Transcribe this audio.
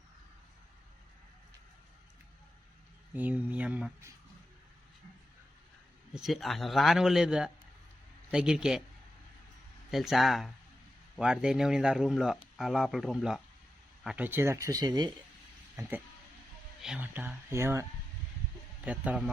మీ అమ్మ అసలు రానివ్వలేదు దగ్గరికే, తెలుసా? వాడి దగ్గరనే ఉన్నింది ఆ రూమ్లో, ఆ లోపల రూమ్లో. అటు వచ్చేది అటు చూసేది అంతే. ఏమంటా ఏమ పెత్తరం.